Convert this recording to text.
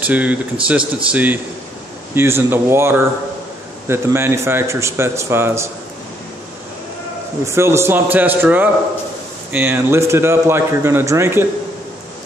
To the consistency using the water that the manufacturer specifies. We fill the slump tester up and lift it up like you're going to drink it.